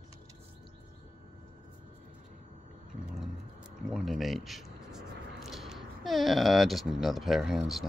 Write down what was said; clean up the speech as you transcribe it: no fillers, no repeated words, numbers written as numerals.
One in each. Yeah, I just need another pair of hands now.